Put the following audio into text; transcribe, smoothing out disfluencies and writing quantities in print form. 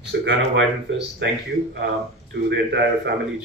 So Gunnar Wiedenfels, thank you to the entire family.